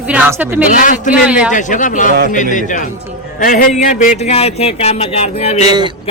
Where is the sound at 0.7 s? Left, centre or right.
Left.